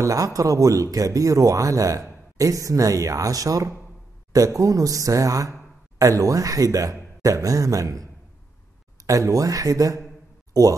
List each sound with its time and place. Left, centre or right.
0.0 s speech: right